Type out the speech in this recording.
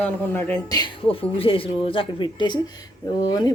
అనుకున్నాడంటే ఓ పువ్వు చేసి రోజు అక్కడ పెట్టేసి ఓని.